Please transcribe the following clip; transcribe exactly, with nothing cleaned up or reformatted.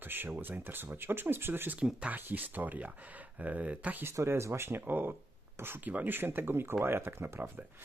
Się zainteresować. O czym jest przede wszystkim ta historia? Ta historia jest właśnie o poszukiwaniu świętego Mikołaja tak naprawdę.